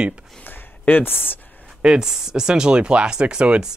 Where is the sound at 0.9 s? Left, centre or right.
Left.